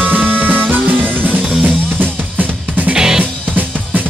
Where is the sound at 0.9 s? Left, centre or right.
Right.